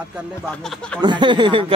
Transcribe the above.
कर ले बाद में।